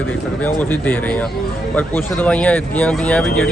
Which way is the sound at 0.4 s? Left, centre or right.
Centre.